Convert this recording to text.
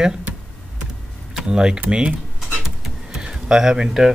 Like me, I have